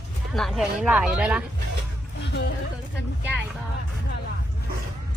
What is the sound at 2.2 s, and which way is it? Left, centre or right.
Speech, left.